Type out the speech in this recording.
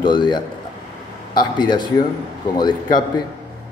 De aspiración como de escape.